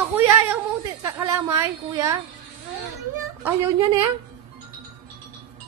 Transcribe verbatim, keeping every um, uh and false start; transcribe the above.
Kuya, ayaw mo kalamay, kuya. Ayaw niya na.